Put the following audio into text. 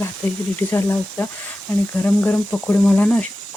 भातही रेडी झाला होता आणि गरम गरम पकोडे मला ना असे.